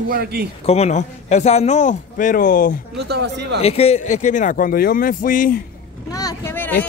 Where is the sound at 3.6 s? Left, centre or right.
Left.